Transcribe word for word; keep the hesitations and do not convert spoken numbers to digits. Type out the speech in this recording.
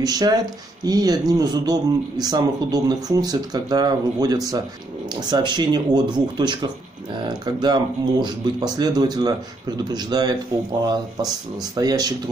Вещает. И одним из, удоб... из самых удобных функций, это когда выводятся сообщения о двух точках, когда, может быть, последовательно предупреждает об стоящих друг.